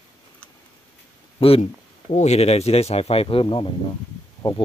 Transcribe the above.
ปื้น โอ้ เฮ็ดได้สิได้สายไฟเพิ่มเนาะบัดนี้เนาะ ของผ